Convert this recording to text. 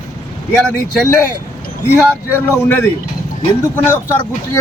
ఇవాళ నీ చెల్లె తీహార్ జైల్లో ఉన్నది, ఎందుకున్నది ఒకసారి గుర్తు.